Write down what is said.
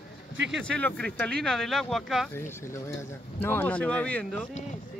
Fíjense lo cristalina del agua acá. Sí, se lo ve allá. Cómo se va viendo. Sí.